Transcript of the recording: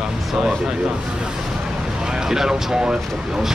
草仔袂少。今仔拢粗的，